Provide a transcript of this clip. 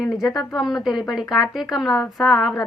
నిజతత్వమును తెలిపడి కార్తీక మాస.